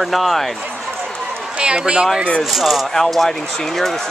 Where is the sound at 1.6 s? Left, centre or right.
Centre.